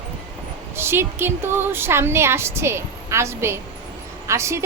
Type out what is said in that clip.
শীত কিন্তু সামনে আসছে, আসবে। আর শীত।